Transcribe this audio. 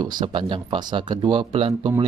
Sepanjang fasa kedua Pelan Pemulihan.